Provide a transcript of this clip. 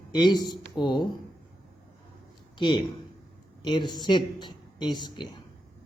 H O K এর set H K.